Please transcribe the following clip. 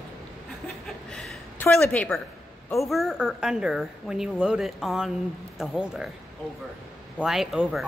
Toilet paper, over or under when you load it on the holder? Over. Why over?